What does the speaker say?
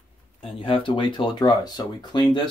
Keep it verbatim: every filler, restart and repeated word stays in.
And you have to wait till it dries. So we cleaned this.